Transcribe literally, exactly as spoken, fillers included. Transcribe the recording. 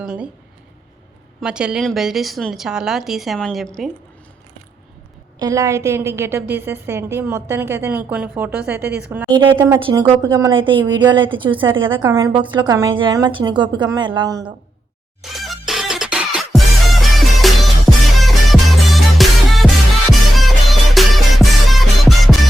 మా చెల్లిని బెదిరిస్తుంది చాలా తీసేయమని చెప్పి. ఎలా అయితే ఏంటి, గెటప్ తీసేస్తే ఏంటి, మొత్తానికైతే నేను కొన్ని ఫొటోస్ అయితే తీసుకున్నాను. మీరైతే మా చిన్ని గోపికమ్మని అయితే ఈ వీడియోలో అయితే చూసారు కదా, కమెంట్ బాక్స్లో కమెంట్ చేయండి మా చిన్ని గోపికమ్మ ఎలా ఉందో.